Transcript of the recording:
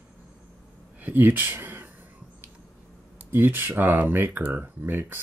Each maker makes